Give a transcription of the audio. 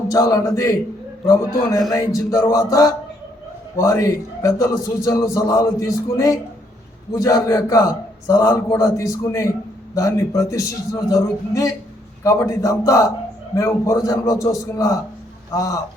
ఉంచాలన్నది ప్రభుత్వం నిర్ణయించిన తర్వాత వారి పెద్దల సూచనలు, సలహాలు తీసుకుని, పూజారుల యొక్క సలహాలు కూడా తీసుకుని దాన్ని ప్రతిష్ఠించడం జరుగుతుంది. కాబట్టి ఇదంతా మేము పూర్వజన్మలో చూసుకున్న ఆ.